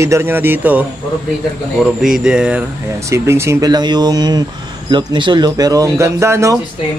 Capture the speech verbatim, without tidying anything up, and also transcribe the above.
Breeder niya na dito. Puro breeder ko na Puro breeder. Ayan, simpleng simple lang yung loft ni Sol, oh. Pero ang ganda, no? Sistema.